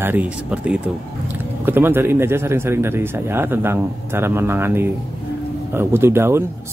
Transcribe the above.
Hari seperti itu. Oke teman, dari ini aja sharing-sharing dari saya tentang cara menangani kutu daun.